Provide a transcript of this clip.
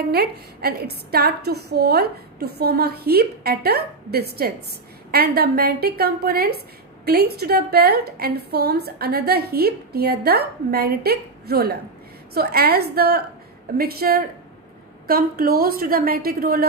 Magnet and it starts to fall to form a heap at a distance, and the magnetic components clings to the belt and forms another heap near the magnetic roller. So as the mixture come close to the magnetic roller,